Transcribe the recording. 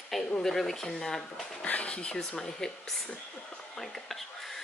I literally cannot use my hips. Oh my gosh.